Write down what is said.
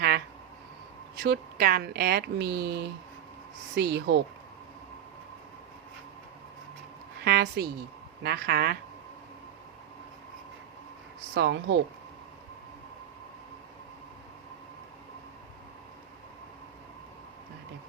คะ ชุดกันแอดมี 46 54 นะคะ 26 เดี๋ยว